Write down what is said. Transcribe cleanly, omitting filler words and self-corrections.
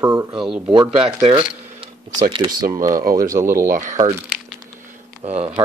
Little board back there. Looks like there's some, oh, there's a little hard